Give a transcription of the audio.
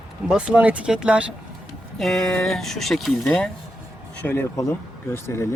Basılan etiketler şu şekilde. Şöyle yapalım, gösterelim.